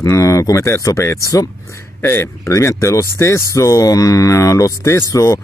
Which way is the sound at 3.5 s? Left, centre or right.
Left.